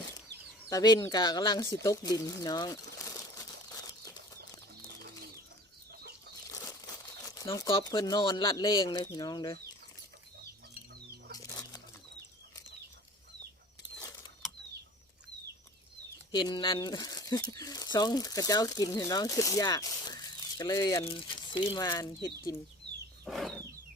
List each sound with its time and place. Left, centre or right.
0.7 s speech: centre
1.7 s crumpling: centre
4.4 s bird: right
6.5 s speech: centre
11.3 s bird flight: centre
16.3 s speech: centre
23.2 s a sound: centre